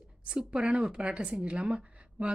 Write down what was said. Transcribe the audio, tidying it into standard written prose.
சூப்பரான ஒரு பரோட்டா செஞ்சிடலாமா? வாங்க.